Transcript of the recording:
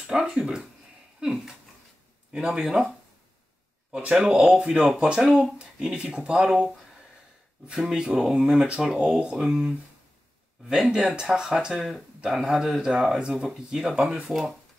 Gar nicht übel. Wen haben wir hier noch? Porcello auch wieder. Porcello, ähnlich wie Copado für mich oder Mehmet Scholl auch. Wenn der einen Tag hatte, dann hatte da also wirklich jeder Bammel vor.